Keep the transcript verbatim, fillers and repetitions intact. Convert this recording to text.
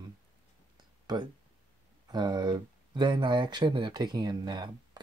But uh, then I actually ended up taking a nap.